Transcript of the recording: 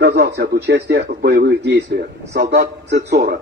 Отказался от участия в боевых действиях. Солдат Цецора.